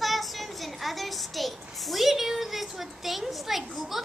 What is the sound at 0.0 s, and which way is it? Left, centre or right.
A child's voice, centre.